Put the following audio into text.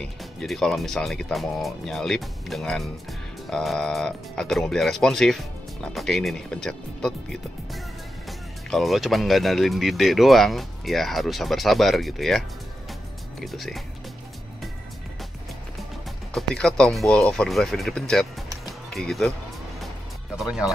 Jadi kalau misalnya kita mau nyalip dengan agar mobilnya responsif, nah pakai ini nih, pencet tet gitu. Kalau lo cuma nggak ngandelin di D doang, ya harus sabar-sabar gitu ya. Gitu sih. Ketika tombol overdrive ini dipencet kayak gitu, motornya nyala.